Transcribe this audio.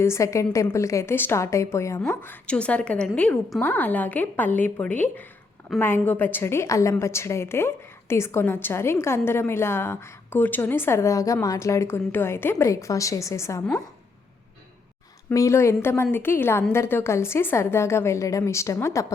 Second టెంపుల్కి అయితే start అయిపోయాము. చూసారు కదండి, ఉప్మా అలాగే పల్లీ పొడి, మ్యాంగో పచ్చడి, అల్లం పచ్చడి అయితే తీసుకొని వచ్చారు. ఇంకా అందరం ఇలా కూర్చొని సరదాగా మాట్లాడుకుంటూ అయితే బ్రేక్ఫాస్ట్ చేసేసాము. మీలో ఎంతమందికి ఇలా అందరితో కలిసి సరదాగా వెళ్ళడం ఇష్టమో తప్ప.